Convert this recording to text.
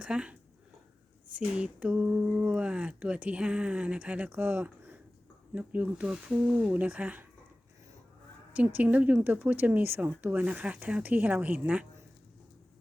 คะ สี่ตัวตัวที่ห้านะคะ แล้วก็ นกยูงตัวผู้นะคะ จริงๆ นกยูงตัวผู้จะมีสองตัวนะคะเท่าที่เราเห็นนะ